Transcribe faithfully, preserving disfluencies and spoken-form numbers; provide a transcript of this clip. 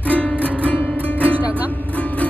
Instagram.